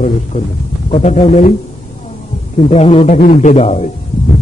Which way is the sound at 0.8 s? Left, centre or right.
Left.